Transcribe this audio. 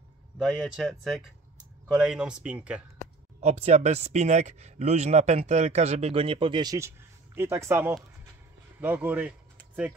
Dajecie, cyk, kolejną spinkę. Opcja bez spinek, luźna pętelka, żeby go nie powiesić. I tak samo do góry, cyk.